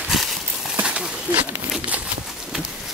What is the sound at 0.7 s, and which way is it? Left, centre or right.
Horse, right.